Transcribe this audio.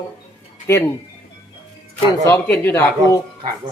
เต้นสองเต้นอยู่หน้าปู่ ขาดบ่